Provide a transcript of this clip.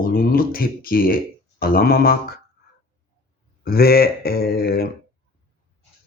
Olumlu tepkiyi alamamak ve